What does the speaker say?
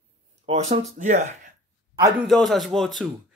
Or some, yeah, I do those as well too.